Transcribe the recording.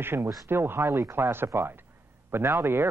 Was still highly classified, but now the Air